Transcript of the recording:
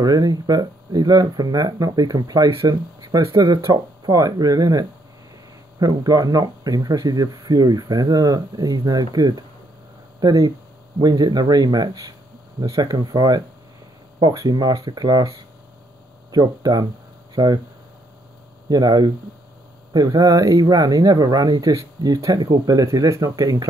Really, but he learnt from that, not be complacent. But it's still a top fight, really, isn't it? People like knock him, especially the Fury fans. Oh, he's no good. Then he wins it in the rematch in the second fight. Boxing masterclass, job done. So, you know, people say, oh, he ran. He never ran. He just used technical ability. Let's not get in.